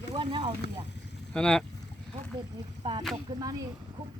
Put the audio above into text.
เดี๋ยววันนี้เอาดีอ่ะ นั่นน่ะ พกเบ็ดนี่ปลาตกขึ้นมานี่คุบ